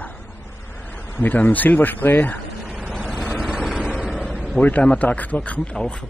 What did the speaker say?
Mit einem Silberspray. Oldtimer Traktor kommt auch vorbei.